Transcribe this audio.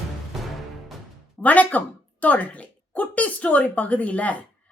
வணக்கம் தோழர்களே. குட்டி ஸ்டோரி பகுதியில